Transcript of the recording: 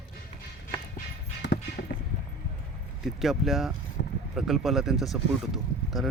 तितके आपल्या प्रकल्पाला त्यांचा सपोर्ट होतो, कारण.